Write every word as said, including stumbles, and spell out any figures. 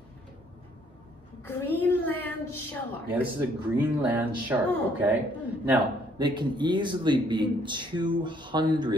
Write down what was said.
Greenland shark. Yeah, this is a Greenland shark, Oh. okay? Now, they can easily be two hundred.